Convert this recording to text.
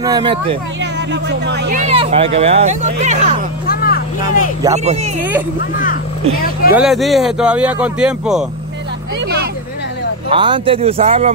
No se mete. Para que vean. Ya pues. Yo les dije todavía con tiempo. Antes de usarlo.